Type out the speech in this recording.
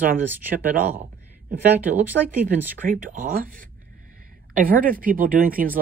On this chip at all. In fact, it looks like they've been scraped off. I've heard of people doing things